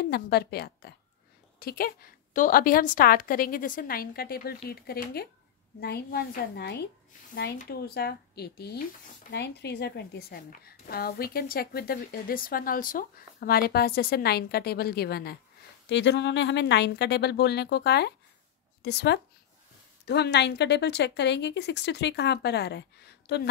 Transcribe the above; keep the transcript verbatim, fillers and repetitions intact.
Number पे आता है, ठीक है। तो अभी हम स्टार्ट करेंगे, जैसे नाइन का टेबल रीड करेंगे। Nine one ज़ा nine, nine to ज़ा eighteen, nine three ज़ा twenty seven. We can check with this one also. हमारे पास जैसे नाइन का टेबल गिवन है, तो इधर उन्होंने हमें नाइन का टेबल बोलने को कहा है, this one. तो हम नाइन का टेबल चेक करेंगे कि सिक्सटी थ्री कहाँ पर आ रहा है। तो।